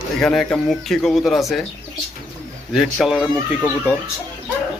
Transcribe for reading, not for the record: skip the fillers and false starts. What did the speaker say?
এখানে একটা মুখী কবুতর আছে, রেড কালারের মুখী কবুতর।